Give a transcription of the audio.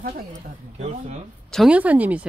개월수는? 정여사님이세요?